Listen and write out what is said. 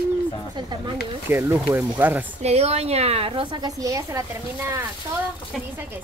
Es el tamaño, ¿eh? Qué lujo de mojarras. Le digo a doña Rosa que si ella se la termina toda, dice que